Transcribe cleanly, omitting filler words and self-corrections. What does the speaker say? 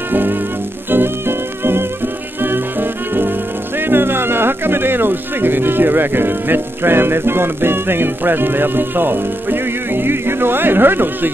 Say, no, how come it ain't no singing in this here record? Mr. Tram, there's going to be singing presently of a sort. But you know I ain't heard no singing.